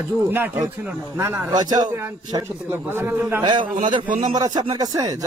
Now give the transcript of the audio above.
না, কেউ ছিল না। না না। আচ্ছা, 60-70 লাখ বলছে। হ্যাঁ, ওনাদের ফোন নাম্বার আছে আপনার কাছে?